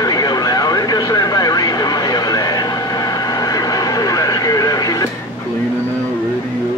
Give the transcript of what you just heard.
Go now. Let's just let everybody read the mail there. That scared up. Cleaning out radio.